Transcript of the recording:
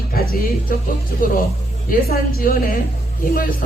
까지 적극적으로 예산 지원에 힘을.